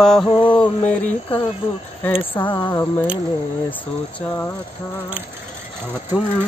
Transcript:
हो मेरी कब ऐसा मैंने सोचा था। हाँ तुम।